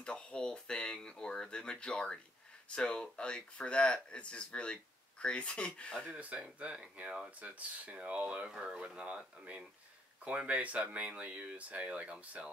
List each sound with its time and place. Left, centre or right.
0.0 s speech: centre
6.3 s speech: centre